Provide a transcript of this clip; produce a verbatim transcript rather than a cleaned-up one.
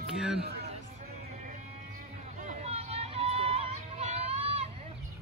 Again.